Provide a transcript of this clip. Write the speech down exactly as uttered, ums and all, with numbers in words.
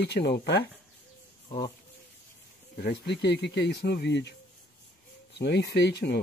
Não, tá? Ó, eu já expliquei o que que é isso no vídeo. Isso não é enfeite, não.